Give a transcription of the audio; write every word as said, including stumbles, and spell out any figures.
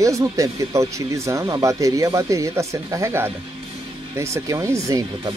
Mesmo tempo que está utilizando a bateria, a bateria está sendo carregada. Então isso aqui é um exemplo, tá?